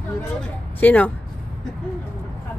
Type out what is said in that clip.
Sino?